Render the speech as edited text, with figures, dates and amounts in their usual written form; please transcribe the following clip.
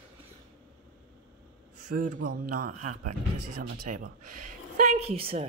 Food will not happen because he's on the table. Thank you, sir.